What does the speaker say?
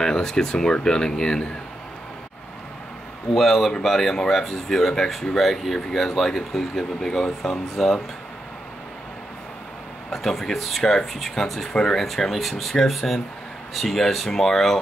Alright, let's get some work done again. Well, everybody, I'm gonna wrap this video up actually right here. If you guys like it, please give a big old thumbs up. Don't forget to subscribe, future content, Twitter, Instagram, links in the description. See you guys tomorrow.